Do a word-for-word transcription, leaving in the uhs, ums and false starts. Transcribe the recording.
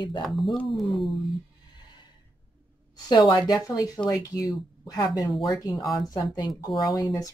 The moon. So I definitely feel like you have been working on something, growing this